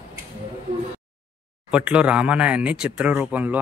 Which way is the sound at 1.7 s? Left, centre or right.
Centre.